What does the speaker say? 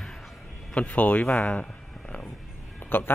Phân phối và cộng tác.